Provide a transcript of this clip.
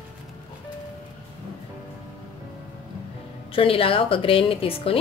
చూడండి, ఇలాగా ఒక గ్రెయిన్ని తీసుకొని.